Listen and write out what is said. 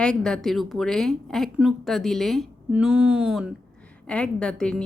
এক দাঁতের উপরে এক নুক্তা দিলে নুন, এক দাঁতের।